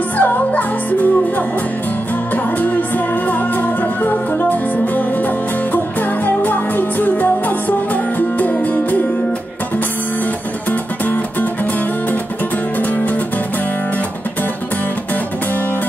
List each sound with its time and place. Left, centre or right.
0.2 s music: left
4.0 s music: left
6.2 s music: left